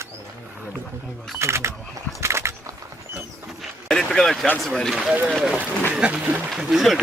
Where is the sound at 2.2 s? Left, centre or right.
Right.